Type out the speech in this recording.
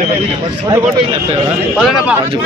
Raju.